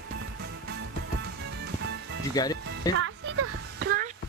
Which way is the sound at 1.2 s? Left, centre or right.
Right.